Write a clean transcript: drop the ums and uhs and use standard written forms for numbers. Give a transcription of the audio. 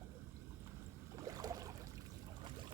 (no speech)